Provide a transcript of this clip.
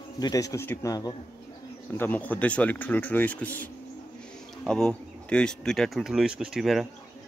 दुईवटा इस्कुस टिप्नु आएको। अन्त म खोज्दैछु अलिक ठुलो ठुलो इस्कुस। अब त्यो दुईवटा ठुल्ठुलो इस्कुस टिपेर।